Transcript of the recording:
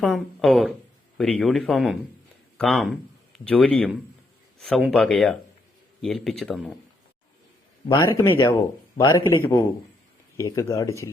Our ഒരു യൂണിഫോമും calm ജോലിയും സൗമ്പാകയ ഏൽപ്പിച്ചു തന്നു. ബാരക്ക് മേ ജാവോ, ബാരക്കിലേക്ക് പോകൂ. ഏക്ക് ഗാർഡ്.